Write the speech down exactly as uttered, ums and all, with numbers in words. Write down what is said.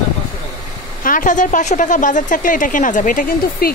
আট হাজার পাঁচশো টাকা বাজার থাকলে এটা কেনা যাবে। এটা কিন্তু ফিক্স।